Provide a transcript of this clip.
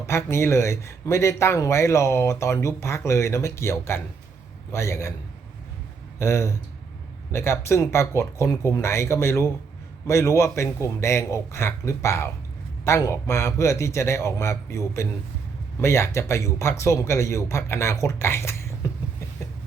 พรรคนี้เลย ไม่ได้ตั้งไว้รอตอนยุบพรรคเลยนะไม่เกี่ยวกัน ว่าอย่างนั้น นะครับ ซึ่งปรากฏคนกลุ่มไหนก็ไม่รู้ว่าเป็นกลุ่มแดงอกหักหรือเปล่า ตั้งออกมาเพื่อที่จะได้ออกมาอยู่เป็น ไม่อยากจะไปอยู่พรรคส้มก็เลยอยู่พรรคอนาคตไกล